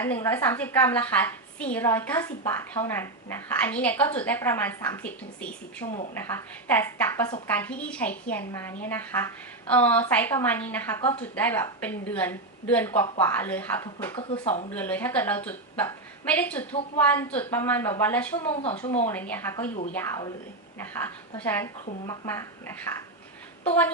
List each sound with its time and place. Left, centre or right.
0.0 s a woman's voice: centre
14.2 s speech: centre
14.7 s a woman's voice: centre
18.5 s speech: left
19.0 s a woman's voice: centre